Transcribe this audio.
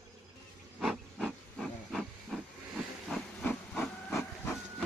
(no speech)